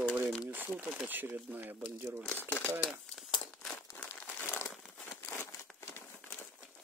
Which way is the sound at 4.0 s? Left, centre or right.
Left.